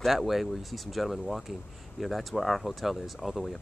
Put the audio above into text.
That way, where you see some gentlemen walking, you know, that's where our hotel is, all the way up.